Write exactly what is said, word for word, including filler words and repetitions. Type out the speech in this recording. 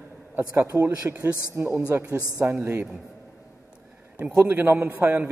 als katholische Christen unser Christsein leben. Im Grunde genommen feiern